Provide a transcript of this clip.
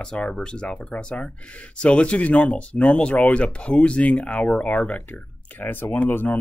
R versus alpha cross R. So let's do these normals. Normals are always opposing our R vector. Okay, so one of those normals.